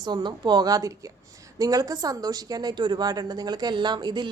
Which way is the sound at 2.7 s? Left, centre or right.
Right.